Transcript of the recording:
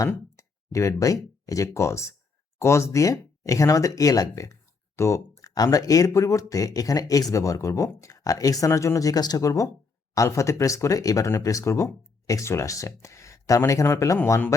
1 divide by এই যে কস, কস দিয়ে এখানে আমাদের এ লাগবে, তো আমরা এর পরিবর্তে এখানে এক্স ব্যবহার করব। আর এক্স আনার জন্য যে কাজটা করব, আলফাতে প্রেস করে এই বাটনে প্রেস করব, এক্স চলে আসছে। তার মানে এখানে আমরা পেলাম 1 বাই।